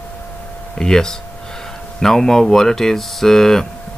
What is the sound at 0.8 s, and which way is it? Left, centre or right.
Speech, centre.